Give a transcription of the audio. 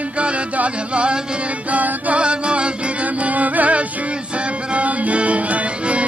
Ka dalë vllazërim, ka dalë vllazërim, mu vesh se pranë.